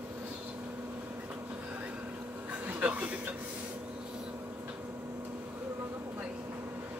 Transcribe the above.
車の方がいい。